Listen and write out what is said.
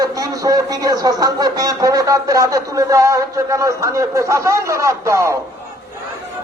300 বিঘে শশাঙ্ক বিল প্রমোটারদের হাতে তুলে দেওয়া হচ্ছে কেন? স্থানীয় প্রশাসন জবাব দাও।